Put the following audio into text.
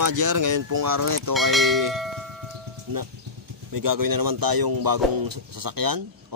Jer, ngayon pong araw na ito ay may gagawin na naman tayong bagong sasakyan.